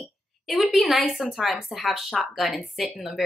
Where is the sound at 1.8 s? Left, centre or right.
Centre.